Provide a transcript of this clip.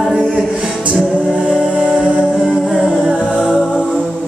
Down.